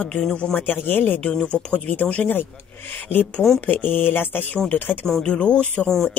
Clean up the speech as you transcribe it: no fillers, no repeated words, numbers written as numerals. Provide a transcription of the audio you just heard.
De nouveaux matériels et de nouveaux produits d'ingénierie. Les pompes et la station de traitement de l'eau seront